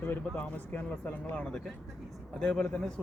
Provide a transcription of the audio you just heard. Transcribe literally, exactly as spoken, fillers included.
വരുമ്പോൾ താമസിക്കാനുള്ള സ്ഥലങ്ങളാണതൊക്കെ. അതേപോലെ തന്നെ.